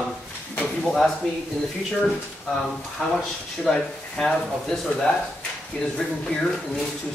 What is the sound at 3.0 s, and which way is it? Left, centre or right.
Speech, centre.